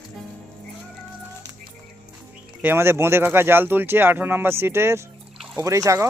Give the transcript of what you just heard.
এই আমাদের বোঁদে কাকা জাল তুলছে 18 নম্বর সিটের ওপরেই চাকাও।